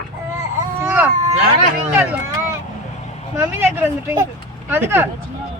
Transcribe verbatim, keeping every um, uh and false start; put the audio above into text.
ఇదిగో డ్రింక్ అదిగో. మమ్మీ దగ్గర ఉంది డ్రింక్ అదిగో.